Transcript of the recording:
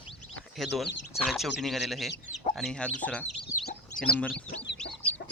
हे दोन सगळ्यात शेवटी निघालेलं हे आणि हा दुसरा, हे नंबर.